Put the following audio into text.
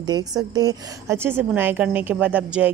देख सकते हैं। अच्छे से बुनाई करने के बाद अब जाएगी।